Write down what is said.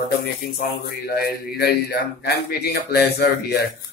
The making songs really, I'm making a pleasure here.